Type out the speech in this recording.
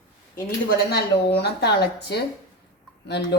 ഇനി ഇതുപോലെ നല്ലോണം തിളച്ച്.